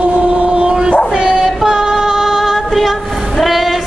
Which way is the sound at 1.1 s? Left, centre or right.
Right.